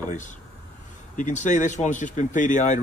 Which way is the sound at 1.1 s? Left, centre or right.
Left.